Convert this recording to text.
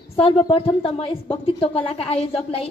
सर्वप्रथम त म यस वक्तित्व कलाका आयोजकलाई।